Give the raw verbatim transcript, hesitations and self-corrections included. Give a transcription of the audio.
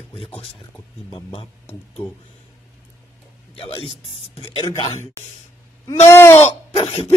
Voy a acosar con mi mamá, puto. Ya valiste verga. ¡No! Pero qué.